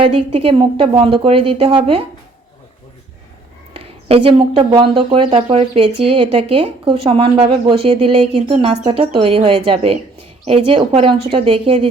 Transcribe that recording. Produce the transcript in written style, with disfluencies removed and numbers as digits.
দিক থেকে মুখটা বন্ধ করে দিতে হবে। এই যে মুখটা বন্ধ করে তারপরে পেঁচিয়ে এটাকে খুব সমানভাবে বসিয়ে দিলেই কিন্তু নাস্তাটা তৈরি হয়ে যাবে। এই যে উপরের অংশটা দেখিয়ে দিচ্ছি।